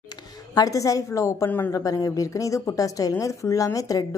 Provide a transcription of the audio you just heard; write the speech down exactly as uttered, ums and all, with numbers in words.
அடுத்த சாரீ ஃபுல்லாக ஓப்பன் பண்ணுற பாருங்க எப்படி இருக்குன்னு. இது புட்டா ஸ்டைலுங்க. இது ஃபுல்லாமே த்ரெட்.